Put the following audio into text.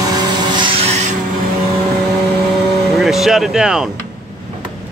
We're gonna shut it down.